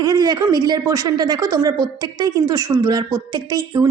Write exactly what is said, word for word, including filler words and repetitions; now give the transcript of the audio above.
এখানে দেখো, মিডিলের পোর্শনটা দেখো তোমরা, প্রত্যেকটাই কিন্তু সুন্দর আর প্রত্যেকটাই।